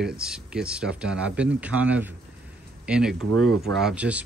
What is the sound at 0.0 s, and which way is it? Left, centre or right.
Speech, centre.